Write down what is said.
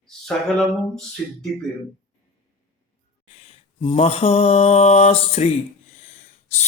சகலமும் சித்தி பெறும். மகாஸ்ரீ.